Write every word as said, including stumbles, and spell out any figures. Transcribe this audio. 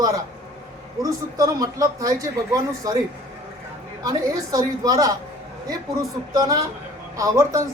દ્વારા પુરુષ સૂક્તનો મતલબ થાય છે ભગવાનનું શરીર, અને એ શરીર દ્વારા એ પુરુષ સૂક્તના આવર્તન.